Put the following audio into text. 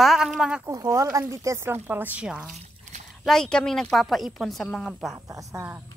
Ang mga kuhol, andites lang pala siya. Lagi kaming nagpapaipon sa mga bata sa.